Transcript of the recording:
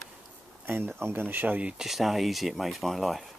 And I'm going to show you just how easy it makes my life.